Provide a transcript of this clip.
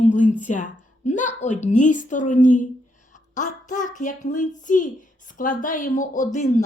Млинця на одній стороні. А так як млинці складаємо один на